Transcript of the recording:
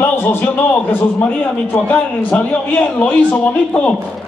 Aplausos, ¿sí o no? Jesús María Michoacán salió bien, lo hizo bonito.